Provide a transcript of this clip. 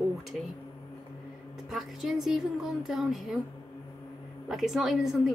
40. The packaging's even gone downhill. Like, it's not even something